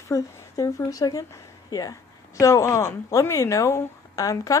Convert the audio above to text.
For a second. Yeah. So, let me know. I'm kind